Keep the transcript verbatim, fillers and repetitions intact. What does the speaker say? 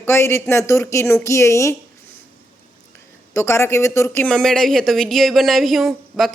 કઈ રીતના તુર્કીનું કીએ ઈ. તો કારક એવી તુર્કીમાં મેળવીએ તો વિડીયો બનાવ્યું. બાકી.